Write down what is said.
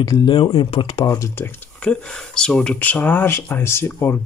With low input power detect. Okay, so the charge IC or